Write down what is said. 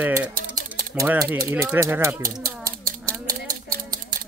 Mujer así, y le crece rápido. No, a mí.